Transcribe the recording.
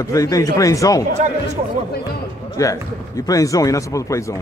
You're playing zone. Yeah, you're playing zone. You're not supposed to play zone.